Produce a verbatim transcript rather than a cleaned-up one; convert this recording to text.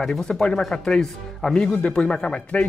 E você pode marcar três amigos, depois marcar mais três,